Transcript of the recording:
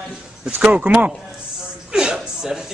Let's go, come on. Yep, 7.